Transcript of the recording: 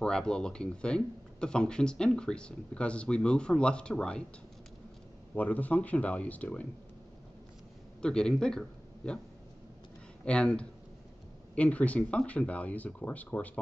Parabola-looking thing, the function's increasing because as we move from left to right, what are the function values doing? They're getting bigger, yeah? And increasing function values, of course, correspond